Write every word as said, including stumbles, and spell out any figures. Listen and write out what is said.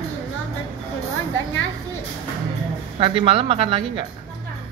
Milo, telur dan nasi. Nanti malam makan lagi nggak? Makan.